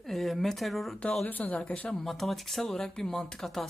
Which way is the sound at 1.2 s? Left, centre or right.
Left.